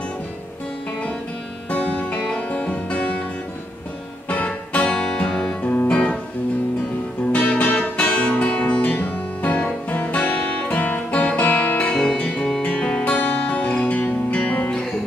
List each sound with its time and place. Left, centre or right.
1.7 s music: left
4.3 s music: left
5.6 s music: left
7.3 s music: left
12.0 s music: centre